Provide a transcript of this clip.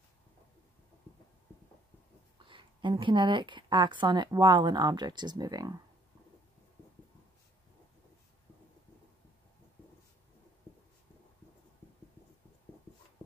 And kinetic acts on it while an object is moving.